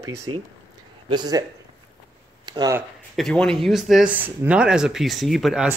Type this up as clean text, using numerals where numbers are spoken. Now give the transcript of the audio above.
PC, this is it. If you want to use this not as a PC, but as